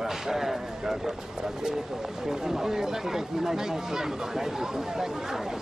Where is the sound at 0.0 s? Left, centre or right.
Centre.